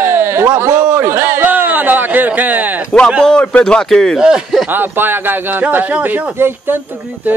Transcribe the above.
O aboi! Holanda, vaqueiro quente! O aboi, Pedro Vaqueiro! Rapaz, a garganta. Chama, chama, chama. Dei tanto grito.